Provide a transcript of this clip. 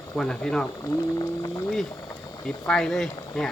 ควรนะพี่น้องอุ้ย ปิดไฟเลยเนี่ย